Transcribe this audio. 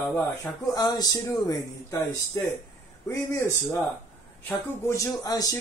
は100アンシルーメンに対して、ウィミウスは150アンシ